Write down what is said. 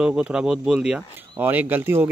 लोगों को थोड़ा बहुत बोल दिया। और एक गलती हो गई।